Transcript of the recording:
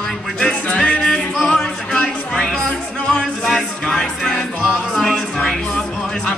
This is Minute Boys, I got the box noise. This guy says the horse was boys.